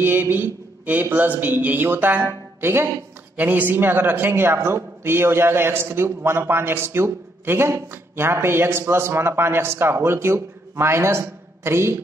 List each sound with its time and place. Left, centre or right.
0.0 s a man's voice: right
3.3 s a man's voice: right